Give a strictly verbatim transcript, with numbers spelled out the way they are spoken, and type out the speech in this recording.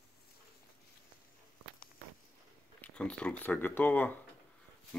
Конструкция готова.